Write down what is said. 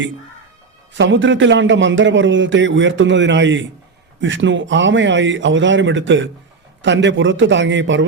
സമുദ്രത്തിലാണ്ട മന്ദരപർവ്വതത്തെ ഉയർത്തുന്നതിനായി വിഷ്ണു ആമയായി അവതാരമെടുത്ത് തന്റെ പുറത്ത് താങ്ങി.